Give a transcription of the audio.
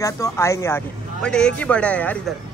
तो आएंगे आगे, बट एक ही बड़ा है यार इधर।